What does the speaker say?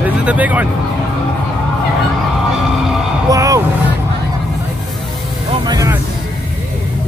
This is the big one. Whoa! Oh my gosh.